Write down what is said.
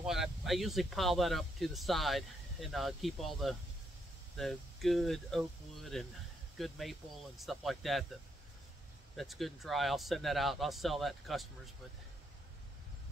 I usually pile that up to the side and keep all the good oak wood and good maple and stuff like that that's good and dry. I'll send that out. I'll sell that to customers, but